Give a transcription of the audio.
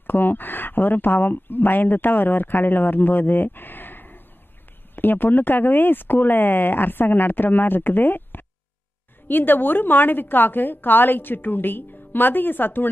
இருக்கும். அவரும் பாவம் பயந்து தான் வருவார் காலையில் வரும்போது. என் பொண்ணுக்காகவே ஸ்கூலை அரசாங்கம் நடத்துகிற மாதிரி இருக்குது. இந்த ஒரு மாணவிக்காக காலை சிற்றுண்டி, மதிய சத்துணவு.